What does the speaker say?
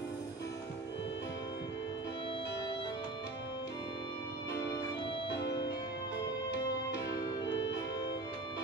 (no speech)